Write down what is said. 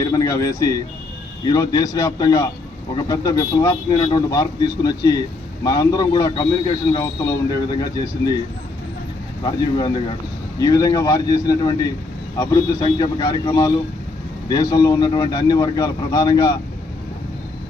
చైర్మన్గా వేసి ఈరోజు దేశవ్యాప్తంగా ఒక పెద్ద విప్లవాత్మకమైనటువంటి మార్పు తీసుకుని వచ్చి మనందరం కూడా కమ్యూనికేషన్ వ్యవస్థలో ఉండే విధంగా చేసింది రాజీవ్ గాంధీ గారు. ఈ విధంగా వారు చేసినటువంటి అభివృద్ధి సంక్షేమ కార్యక్రమాలు దేశంలో ఉన్నటువంటి అన్ని వర్గాలు, ప్రధానంగా.